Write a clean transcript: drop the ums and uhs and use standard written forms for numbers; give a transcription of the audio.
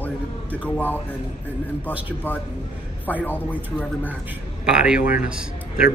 To go out and bust your butt and fight all the way through every match. Body awareness. Their